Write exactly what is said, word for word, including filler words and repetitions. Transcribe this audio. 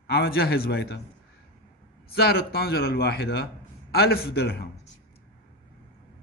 عم تجهز بيتها. سعر الطنجرة الواحدة ألف درهم.